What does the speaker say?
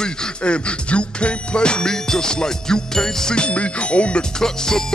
And you can't play me just like you can't see me on the cuts of the.